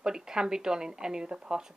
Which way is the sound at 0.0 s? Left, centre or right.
Centre.